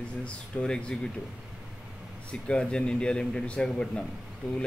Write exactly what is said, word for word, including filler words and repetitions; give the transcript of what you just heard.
This is store executive, Sicagen India Limited, Visakhapatnam, two.